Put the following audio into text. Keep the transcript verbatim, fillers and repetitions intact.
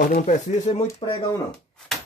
Não precisa ser muito pregão não.